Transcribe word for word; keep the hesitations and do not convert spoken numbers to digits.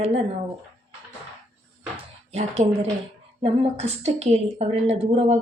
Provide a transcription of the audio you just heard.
ನಾವು. ಯಾಕೆಂದರೆ ನಮ್ಮ ಕಷ್ಟ ಕೇಳಿ ಅವರೆಲ್ಲ ದೂರವಾಗ.